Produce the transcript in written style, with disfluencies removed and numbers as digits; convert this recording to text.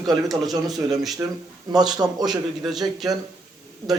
Galibiyet alacağını söylemiştim. Maç tam o şekilde gidecekken.